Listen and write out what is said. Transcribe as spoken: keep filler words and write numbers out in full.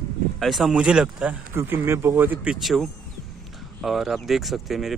ऐसा मुझे लगता है, क्योंकि मैं बहुत ही पीछे हूँ। और आप देख सकते हैं मेरे।